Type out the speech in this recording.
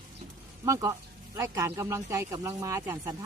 มันก็รายก๋านก๋ำลังใจ๋ก๋ำลังมา อาจ๋ารย์สัน